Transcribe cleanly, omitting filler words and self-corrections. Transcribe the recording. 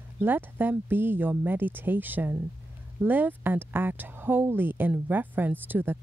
Let them be your meditation. Live and act wholly in reference to the